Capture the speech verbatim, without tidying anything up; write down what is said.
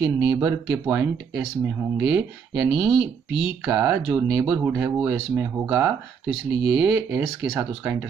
Neighbour के point S में होंगे, यानी पी का जो नेबरहुड है वो एस में होगा, तो इसलिए एस के साथ उसका इंटर।